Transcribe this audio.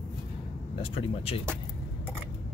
That's pretty much it.